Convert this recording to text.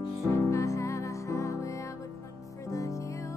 If I had a highway, I would run for the hills.